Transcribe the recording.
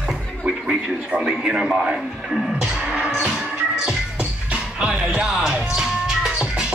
Which reaches from the inner mind. Ay, ay, ay.